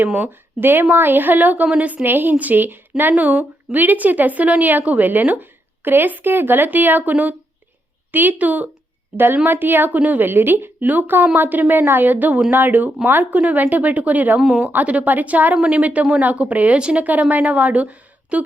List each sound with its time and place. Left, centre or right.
0.6 s a woman's voice: right
1.6 s speech: centre
1.9 s a woman's voice: right
14.4 s speech: centre
14.7 s a woman's voice: right